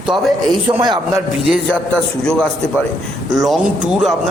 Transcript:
তবে এই সময় আপনার বিদেশ যাত্রার সুযোগ আসতে পারে, লং ট্যুর আপনার।